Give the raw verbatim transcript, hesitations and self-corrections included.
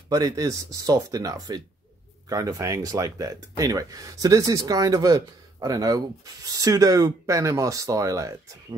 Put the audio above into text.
But it is soft enough. It kind of hangs like that. Anyway, so this is kind of a, I don't know, pseudo Panama style hat.